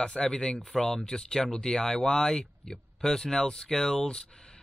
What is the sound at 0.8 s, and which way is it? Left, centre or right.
Speech, centre.